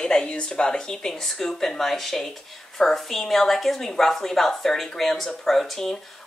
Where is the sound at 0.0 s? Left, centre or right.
Centre.